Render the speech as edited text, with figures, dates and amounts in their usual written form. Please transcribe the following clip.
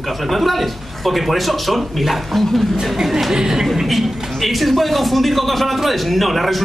Causas naturales, porque por eso son milagros. ¿Y se puede confundir con causas naturales? No, la